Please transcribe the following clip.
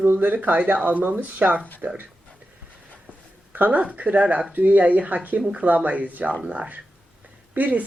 Kurulları kayda almamız şarttır. Kanat kırarak dünyayı hakim kılamayız canlar. Bir.